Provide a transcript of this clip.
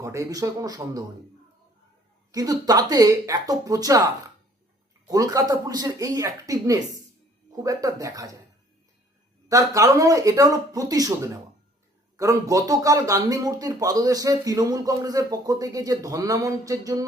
ঘটে, এ বিষয়ে কোনো সন্দেহ নেই। কিন্তু তাতে এত প্রচার, কলকাতা পুলিশের এই অ্যাক্টিভনেস খুব একটা দেখা যায় না। তার কারণ হলো, এটা হলো প্রতিশোধ নেওয়া। কারণ গতকাল গান্ধী মূর্তির পাদদেশে তৃণমূল কংগ্রেসের পক্ষ থেকে যে ধর্ণা মঞ্চের জন্য